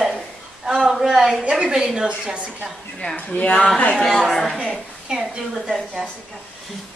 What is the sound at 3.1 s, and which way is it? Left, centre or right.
Speech, left.